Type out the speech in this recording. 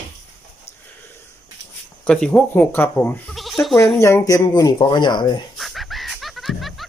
ก็สิฮกๆ ครับผม จักแม่นอิหยังเต็มอยู่นี่กองอาญาเลย